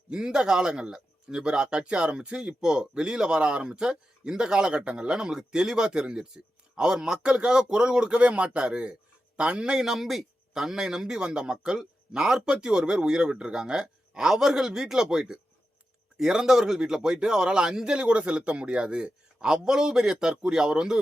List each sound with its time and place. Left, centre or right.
0.1 s speech: centre